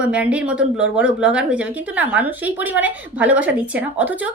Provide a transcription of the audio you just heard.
ম্যান্ডির মতন বড় ব্লগার হয়ে যাবে, কিন্তু না, মানুষ সেই পরিমাণে ভালোবাসা দিচ্ছে না। অথচ